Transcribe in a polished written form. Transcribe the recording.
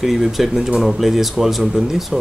ఈ వెబ్సైట్ నుంచి మనం అప్లై చేసుకోవాల్సి ఉంటుంది. సో